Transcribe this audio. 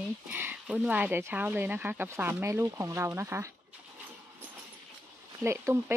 วุ่นวายแต่เช้าเลยนะคะ กับสามแม่ลูกของเรานะคะ เละตุ้มเป๊ะ